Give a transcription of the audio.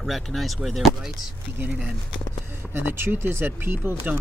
Recognize where their rights begin and end. And the truth is that people don't